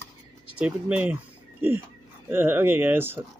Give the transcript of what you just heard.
Stupid me. Okay, guys.